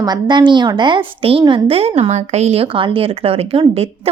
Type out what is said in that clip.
மருதாணியோட stain வந்து நம்ம கையிலையோ கால்லையோ இருக்கிற வரைக்கும் டெத்து.